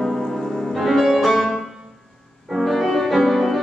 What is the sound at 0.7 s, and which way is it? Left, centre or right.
Music, centre.